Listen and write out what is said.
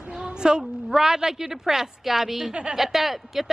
So ride like you're depressed, Gabby. Get that